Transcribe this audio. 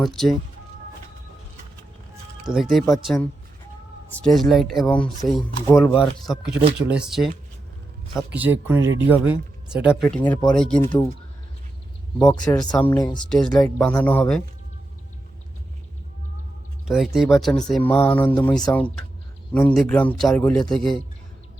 হচ্ছে। তো দেখতেই পাচ্ছেন স্টেজ লাইট এবং সেই গোলবার সব কিছুটাই চলে এসছে। সব কিছু এক্ষুনি রেডি হবে। সেটা ফিটিংয়ের পরেই কিন্তু বক্সের সামনে স্টেজ লাইট বাঁধানো হবে। তো দেখতেই পাচ্ছেন সেই মা আনন্দময়ী সাউন্ড নন্দীগ্রাম চারগলিয়া থেকে।